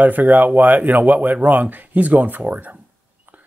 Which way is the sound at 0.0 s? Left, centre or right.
Right.